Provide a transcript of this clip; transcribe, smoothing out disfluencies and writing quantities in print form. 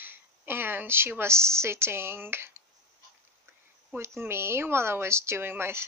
And she was sitting with me while I was doing my